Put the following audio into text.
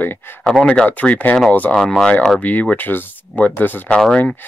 I've only got 3 panels on my RV, which is what this is powering.